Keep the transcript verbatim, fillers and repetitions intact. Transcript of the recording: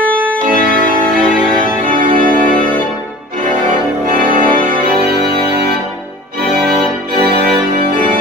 (no speech)